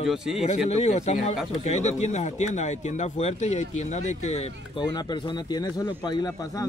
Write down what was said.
Yo sí, por eso le digo, estamos, porque hay de tiendas a tiendas, hay tiendas fuertes y hay tiendas de que una persona tiene solo para irla pasando.